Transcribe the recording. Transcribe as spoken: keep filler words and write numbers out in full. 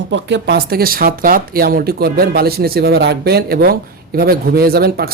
কমপক্ষে পাঁচ থেকে সাত রাত এই আমলটি করবেন। বালিশের নিচে এভাবে রাখবেন এবং এভাবে ঘুমিয়ে যাবেন। পাক।